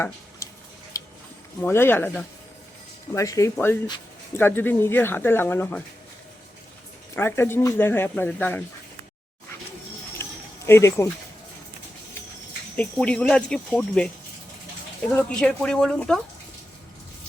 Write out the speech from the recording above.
মজাই আলাদা। আবার সেই ফল গাছ যদি নিজের হাতে লাগানো হয়। আর একটা জিনিস দেখায় আপনাদের, দাঁড়ান। এই দেখুন, এই কুড়িগুলো আজকে ফুটবে। এগুলো কিসের কুড়ি বলুন তো?